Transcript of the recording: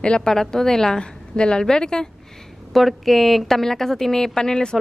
El aparato de la alberca, porque también la casa tiene paneles solares.